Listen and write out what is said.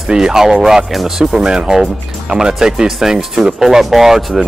The Hollowrock and the Superman hold. I'm going to take these things to the pull-up bar, to the